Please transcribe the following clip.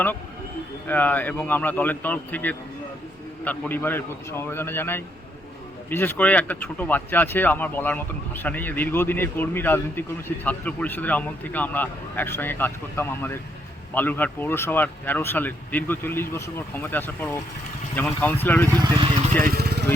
এবং আমরা দলের তরফ থেকে তার পরিবারের প্রতি সমবেদনা জানাই। বিশেষ করে একটা ছোট বাচ্চা আছে, আমার বলার মতন ভাষা নেই। দীর্ঘদিনের কর্মী, রাজনীতি কর্মী, সেই ছাত্র পরিষদের আমল থেকে আমরা একসঙ্গে কাজ করতাম। আমাদের বালুরঘাট পৌরসভার 13 সালের দীর্ঘ 40 বছর পর ক্ষমতায় আসার পরও যেমন কাউন্সিলর হয়েছিলেন, তেমনি এমসিআই।